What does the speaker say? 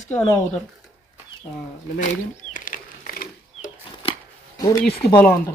Eski anavidir. Nima edi? To'g'ri, eski balondir.